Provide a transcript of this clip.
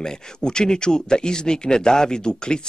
Učinit ću da iznikne Davidu klic.